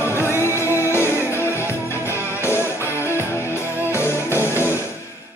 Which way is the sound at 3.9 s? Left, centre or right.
Left.